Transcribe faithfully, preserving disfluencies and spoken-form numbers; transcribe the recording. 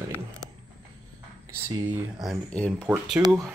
You can see I'm in port two.